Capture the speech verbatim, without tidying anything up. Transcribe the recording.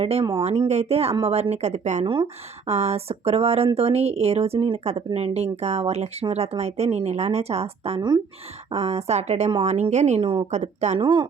Saturday morning అయితే అమ్మవారిని కదిపాను. శుక్రవారంతో ఏ రోజు నేను కదపనండి. ఇంకా వరలక్ష్మి వ్రతం అయితే నేను ఇలానే చేస్తాను. సాటర్డే మార్నింగే నేను కదుపుతాను.